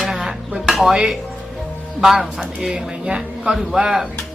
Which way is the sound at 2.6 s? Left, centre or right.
Centre.